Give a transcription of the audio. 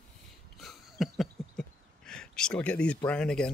Just got to get these brown again.